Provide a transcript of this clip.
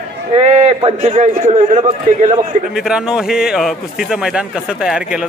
ए 45 kilo इकडे बघ, ते गेलं बघ. तर मित्रांनो, हे कुस्तीचं मैदान कसं तयार केलं.